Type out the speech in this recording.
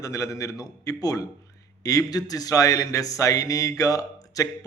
നിലനിന്നിരുന്നു. ഇപ്പോൾ ഈജിപ്ത് ഇസ്രായേലിന്റെ സൈനിക ചെക്ക്